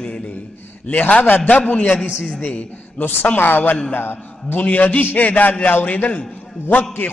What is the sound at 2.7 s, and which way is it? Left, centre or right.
A man's voice, left.